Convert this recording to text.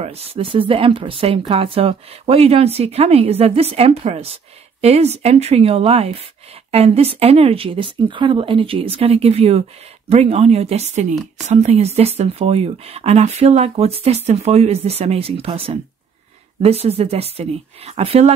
This is the Empress, same card. So what you don't see coming is that this Empress is entering your life, and this energy, this incredible energy is going to bring on your destiny. Something is destined for you. And I feel like what's destined for you is this amazing person. This is the destiny. I feel like